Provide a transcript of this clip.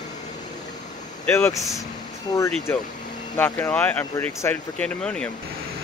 It looks pretty dope. Not gonna lie, I'm pretty excited for Candymonium.